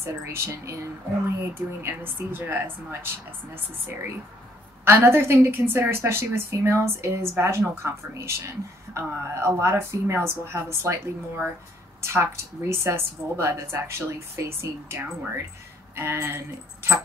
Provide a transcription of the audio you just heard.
Consideration in only doing anesthesia as much as necessary. Another thing to consider, especially with females, is vaginal conformation. A lot of females will have a slightly more tucked recessed vulva that's actually facing downward and tucked.